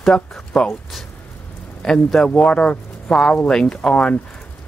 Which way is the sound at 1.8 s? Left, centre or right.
Centre.